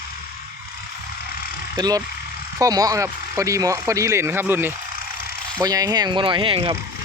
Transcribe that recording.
เป็นรถพ่อเหมาะครับ พอดีเหมาะพอดีเล่นครับรุ่นนี้ บ่ใหญ่แห้งบ่น้อยแห้งครับ